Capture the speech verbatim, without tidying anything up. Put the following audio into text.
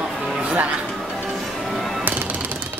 Bulan ah.